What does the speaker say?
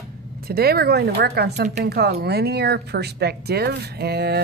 Today we're going to work on something called linear perspective.